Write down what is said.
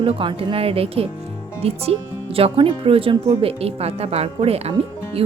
কন্টেনারে রেখে দিচ্ছি, যখনই প্রয়োজন পড়বে এই পাতা বার করে আমি।